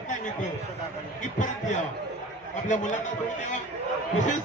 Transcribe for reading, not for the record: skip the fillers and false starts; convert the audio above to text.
नाही मित्र, इथपर्यंत यावा, आपल्या मुलांना सोडून यावा. विशेष.